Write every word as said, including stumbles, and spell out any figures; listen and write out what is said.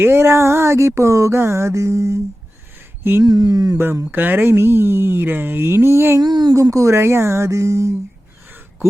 வேறாகி போகாது. இன்பம் கரை மீற இனி எங்கும் குறையாது.